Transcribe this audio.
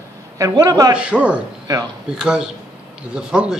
And what about... Oh, sure. Yeah. Because the fungus